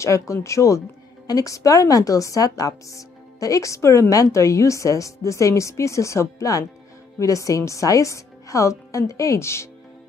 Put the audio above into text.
Are controlled. In experimental setups, the experimenter uses the same species of plant with the same size, health, and age.